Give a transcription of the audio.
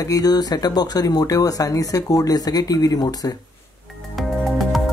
ताकि जो setup box का रिमोट है वो आसानी से कोड ले सके टीवी रिमोट से।